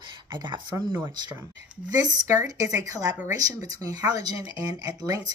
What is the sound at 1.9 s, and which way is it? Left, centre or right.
Speech, right.